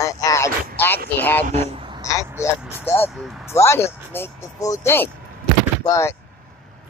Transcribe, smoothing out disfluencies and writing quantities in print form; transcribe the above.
I actually have the stuff to try to make the full thing, but.